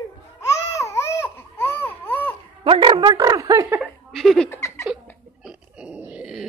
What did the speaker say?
Butter butter.